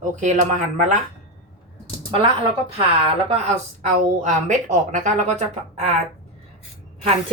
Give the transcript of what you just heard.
โอเคเรามาหั่นมะระ มะระเราก็ผ่าแล้วก็เอาเม็ดออกนะคะแล้วก็จะ หั่น